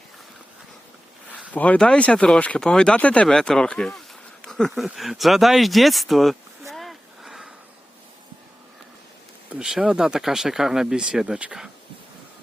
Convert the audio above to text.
Погойдайся трошки, погойдати тебе трохи. Згадаєш дитинство? Да. Тут ще одна така шикарна бесідочка.